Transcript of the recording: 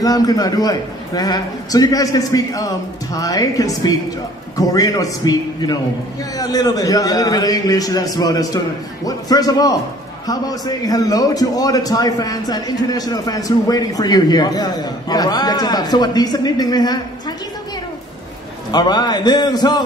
ล่ามขึ้นมาด้วยนะฮะ So you guys can speak Thai, can speak Korean or speak Yeah, a little bit. Yeah, a little bit of English as well. That's totally. What, first of all, how about saying hello to all the Thai fans and international fans who are waiting for you here? Yeah. อยากจะแบบสวัสดีสักนิดนึงไหมฮะ 자기소개로. Alright, หนึ่งสอง.